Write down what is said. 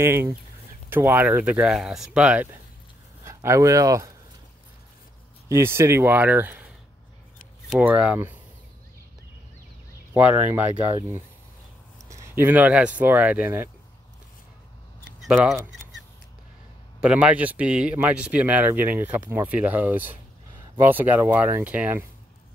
To water the grass, but I will use city water for watering my garden, even though it has fluoride in it. But it might just be a matter of getting a couple more feet of hose. I've also got a watering can.